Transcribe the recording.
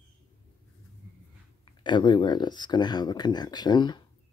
Everywhere that's going to have a connection.